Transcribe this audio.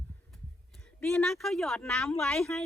ดีนะเขาหยอดน้ำไว้ให้